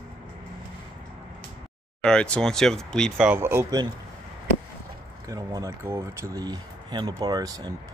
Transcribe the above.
Alright, so once you have the bleed valve open, you're gonna want to go over to the handlebars and